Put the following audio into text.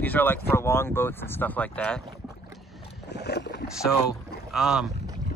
These are like for long boats and stuff like that. So,